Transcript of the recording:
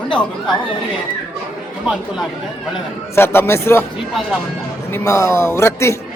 ಹೋಗ್ಬೇಕು. ಅವಾಗ ಅವರಿಗೆ ತುಂಬ ಅನುಕೂಲ ಆಗುತ್ತೆ, ಒಳ್ಳೆಯದಾಗುತ್ತೆ. ಸರ್, ತಮ್ಮ ಹೆಸರು? ಶ್ರೀಪಾದರಾವ್ ಅಂತ. ನಿಮ್ಮ ವೃತ್ತಿ?